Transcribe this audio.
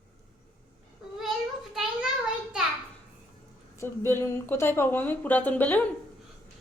Balloon ফাটাই না ওইটা। তো বেলুন কোথায় পাবো আমি? পুরাতন বেলুন?